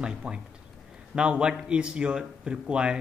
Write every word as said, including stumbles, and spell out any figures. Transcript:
My point. Now what is your required?